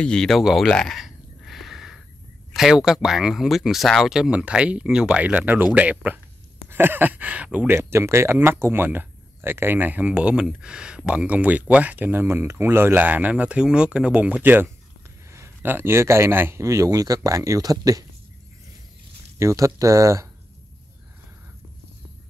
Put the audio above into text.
Gì đâu gọi là. Theo các bạn không biết làm sao chứ mình thấy như vậy là nó đủ đẹp rồi. Đủ đẹp trong cái ánh mắt của mình rồi. Tại cây này hôm bữa mình bận công việc quá cho nên mình cũng lơi là nó thiếu nước cái nó bung hết trơn. Đó, như cái cây này, ví dụ như các bạn yêu thích đi, yêu thích.